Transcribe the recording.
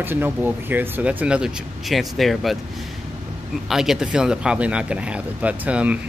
Barnes & Noble over here, so that's another chance there, but I get the feeling they're probably not going to have it. But